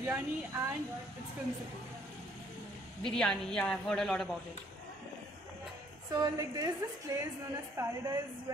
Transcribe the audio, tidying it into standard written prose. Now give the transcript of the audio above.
Biryani and its film city. Biryani, yeah, I've heard a lot about it. So like there is this place known as Paradise.